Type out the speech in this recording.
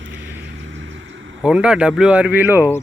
Honda WRVలో.